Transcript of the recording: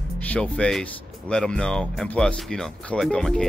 Show face, let them know, and plus, you know, collect all my candy.